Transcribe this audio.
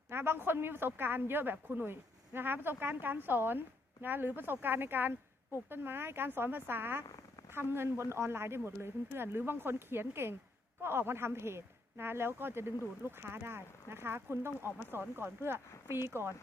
นะบางคนมีประสบการณ์เยอะแบบคุณหนุ่ยนะคะ ประสบการณ์การสอนนะหรือประสบการณ์ในการปลูกต้นไม้ การสอนภาษาทำเงินบนออนไลน์ได้หมดเลยเพื่อนๆหรือบางคนเขียนเก่งก็ออกมาทำเพจนะแล้วก็จะดึงดูดลูกค้าได้นะคะ คุณต้องออกมาสอนก่อนเพื่อฟรีก่อน